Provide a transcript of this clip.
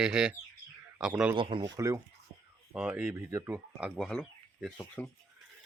সেয়েহে আপোনালোকৰ সন্মুখলৈও এই ভিডিঅ'টো আগবঢ়ালোঁ। এই চাওকচোন।